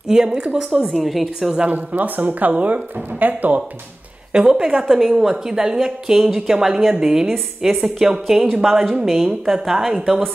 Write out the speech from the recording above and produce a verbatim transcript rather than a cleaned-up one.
E é muito gostosinho, gente, pra você usar no, nossa, no calor é top. Eu vou pegar também um aqui da linha Candy, que é uma linha deles. Esse aqui é o Candy Bala de Menta, tá? Então você